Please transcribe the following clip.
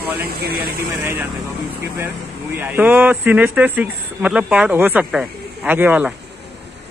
Holland की reality में रह जाते हैं, तो अभी उसके पर मूवी आई। तो सिनिस्टर सिक्स मतलब पार्ट हो सकता है आगे वाला।